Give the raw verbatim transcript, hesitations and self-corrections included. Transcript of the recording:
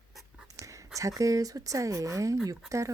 작을 소자에 육 달러.